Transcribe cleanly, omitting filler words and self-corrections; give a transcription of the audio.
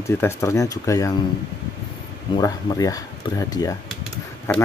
Multitesternya juga yang murah meriah berhadiah. Karena